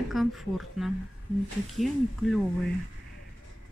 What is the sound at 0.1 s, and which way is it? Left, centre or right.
Speech, centre.